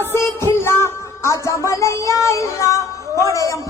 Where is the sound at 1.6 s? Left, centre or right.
Left.